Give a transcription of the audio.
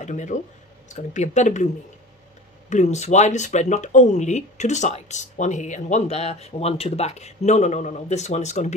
The middle. It's going to be a better blooming. Blooms widely spread, not only to the sides. One here and one there and one to the back. No, no, no, no, no. This one is going to be